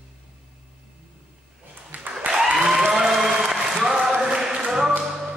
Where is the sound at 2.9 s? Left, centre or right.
Centre.